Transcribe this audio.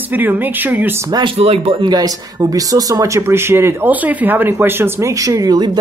Video, make sure you smash the like button, guys. It will be so much appreciated. Also, if you have any questions, make sure you leave them.